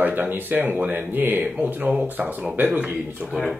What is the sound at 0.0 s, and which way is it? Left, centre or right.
Speech, right.